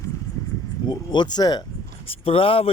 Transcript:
Оце справи.